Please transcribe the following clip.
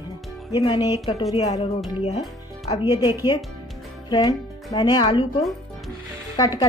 ये मैंने एक कटोरी अरारोट लिया है। अब ये देखिए फ्रेंड, मैंने आलू को कट कर।